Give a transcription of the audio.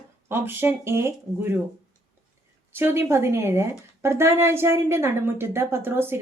Option A ഗുരു. ചോദ്യം 17. പ്രധാനാചാര്യന്റെ നടുമുറ്റത്ത് പത്രോസ്.